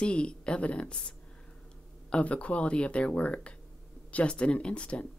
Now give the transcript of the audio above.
See evidence of the quality of their work just in an instant.